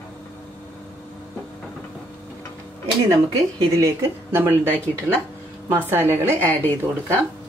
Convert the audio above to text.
ഇനി നമുക്ക് ഇതിലേക്ക് നമ്മൾ ഉണ്ടാക്കിയിട്ടുള്ള മസാലകൾ ആഡ് ചെയ്ത് കൊടുക്കാം.